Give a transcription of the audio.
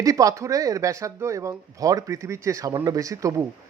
এটি পাথুরে, এর ব্যাসার্ধ এবং ভর পৃথিবীর চেয়ে সামান্য বেশি, তবু।